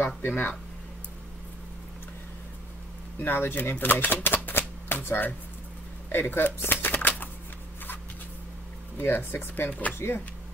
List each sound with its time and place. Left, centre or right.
0.0 s speech: left
3.2 s speech: left
6.0 s shuffling cards: left
8.9 s speech: left
9.7 s speech: left
9.9 s speech: left